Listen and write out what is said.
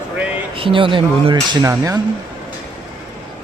희년의 문을 지나면.